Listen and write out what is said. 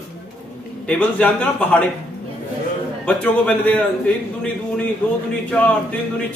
Tables जानते हो ना, पहाड़े। बच्चों को मैंने देखा, एक दूनी दूनी, दो दूनी चार, तीन दूनी।